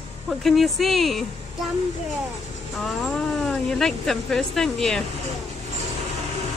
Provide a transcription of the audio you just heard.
What can you see? Dumper. Oh, you like dumpers, don't you? Yeah.